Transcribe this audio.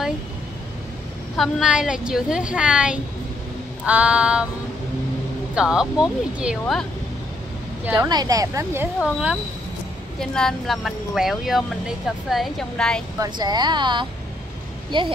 Hôm nay là chiều thứ hai, cỡ 4 giờ chiều á. Chỗ này đẹp lắm, dễ thương lắm. Cho nên là mình quẹo vô mình đi cà phê ở trong đây. Mình sẽ giới thiệu.